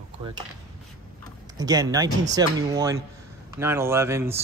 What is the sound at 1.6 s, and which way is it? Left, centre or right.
Speech, centre.